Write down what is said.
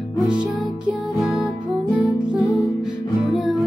Wishakyara punatlu.